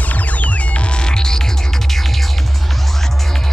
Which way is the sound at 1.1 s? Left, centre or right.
Centre.